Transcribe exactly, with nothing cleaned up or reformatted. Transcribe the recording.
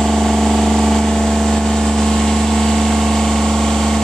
(no speech)